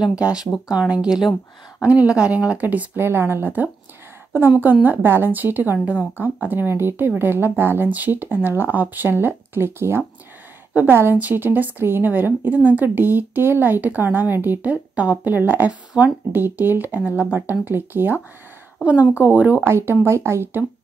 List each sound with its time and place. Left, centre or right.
0.0 s speech: centre
3.0 s speech: right
10.7 s a woman's voice: right
19.6 s speech: right